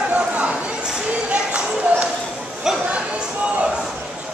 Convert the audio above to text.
Links ziehen, rechts schieben. Und dann geht's los.